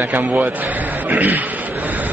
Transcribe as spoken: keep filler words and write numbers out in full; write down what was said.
Nekem volt.